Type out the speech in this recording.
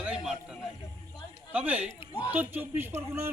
মাঠটা নেয়। তবে উত্তর 24 পরগনার।